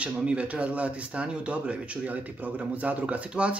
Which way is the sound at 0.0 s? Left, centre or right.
Right.